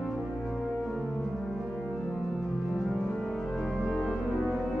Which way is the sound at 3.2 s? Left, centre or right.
Centre.